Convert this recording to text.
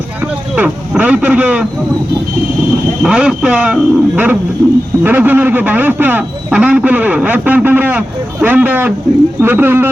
ರೈತರಿಗೆ ಬಹಳಷ್ಟು, ಬಡ ಜನರಿಗೆ ಬಹಳಷ್ಟು ಅನಾನುಕೂಲಗಳು. ಯಾಕಂತಂದ್ರೆ 1 ಲೀಟರ್.